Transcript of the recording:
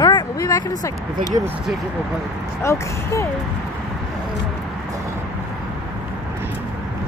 Alright, we'll be back in a second. If they give us a ticket, we'll pay. Okay.